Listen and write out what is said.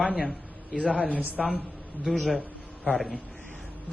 І загальний стан дуже гарні.